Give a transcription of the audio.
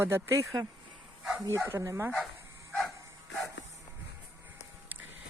Вода тиха, вітру нема.